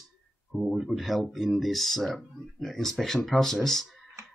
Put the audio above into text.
who would help in this inspection process.